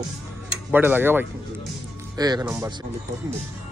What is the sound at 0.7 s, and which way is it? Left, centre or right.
A man's voice, centre.